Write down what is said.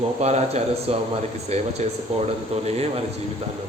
గోపాలాచార్య స్వామి వారికి సేవ చేసుకోవడంతోనే వారి జీవితాన్ని.